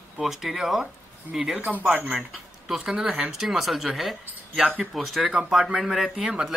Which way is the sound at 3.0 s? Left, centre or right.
Centre.